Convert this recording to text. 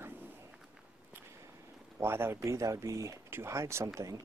Why that would be? That would be to hide something.